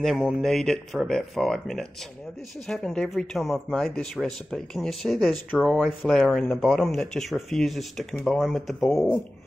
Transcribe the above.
And then we'll knead it for about 5 minutes. Now this has happened every time I've made this recipe. Can you see there's dry flour in the bottom that just refuses to combine with the ball?